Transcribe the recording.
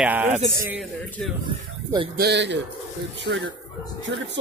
There's an A in there too. Like, dang it. It triggered.